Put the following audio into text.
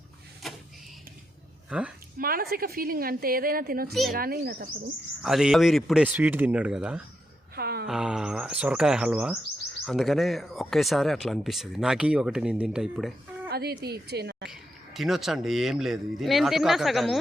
ఆ? మానసిక ఫీలింగ్ అంటే ఏదైనా తినొచ్చులే కానీ ఇంకా తప్పదు. అది వీరు ఇప్పుడే స్వీట్ తిన్నాడు కదా, సొరకాయ హల్వా, అందుకనే ఒకేసారి అట్లా అనిపిస్తుంది నాకు. ఒకటి నేను తింటా ఇప్పుడే. అది ఇచ్చేయి. తినొచ్చండి, ఏం లేదు ఇది. నాటు నేను తిన్నా కాకరకాయలు. సగము.